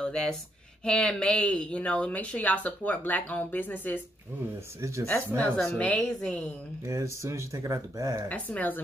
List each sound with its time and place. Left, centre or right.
0.0 s speech: centre
5.4 s a woman's voice: centre
6.9 s speech: right
8.3 s speech: centre